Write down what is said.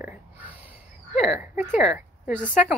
Here, right there. There's a second